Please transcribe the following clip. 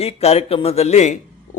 ಈ ಕಾರ್ಯಕ್ರಮದಲ್ಲಿ.